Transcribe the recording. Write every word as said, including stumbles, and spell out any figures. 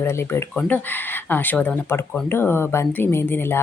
ದೇವರಲ್ಲಿ ಬೇಡಿಕೊಂಡು ಆಶೀರ್ವಾದವನ್ನು ಪಡ್ಕೊಂಡು ಬಂದ್ವಿ. ಮೆಹಂದಿನೆಲ್ಲ.